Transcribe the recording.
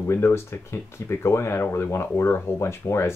windows to keep it going, and I don't really want to order a whole bunch more as